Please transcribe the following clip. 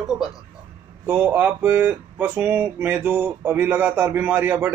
को बताता हूँ। तो आप पशुओं में जो अभी लगातार बीमारियां बढ़